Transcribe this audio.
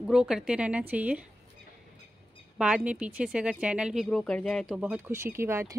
Grow करते रहना चाहिए। बाद में पीछे से अगर चैनल भी ग्रो कर जाए तो बहुत खुशी की बात है।